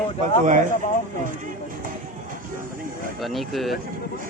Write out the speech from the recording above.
คนสวย ส่วนนี้คือ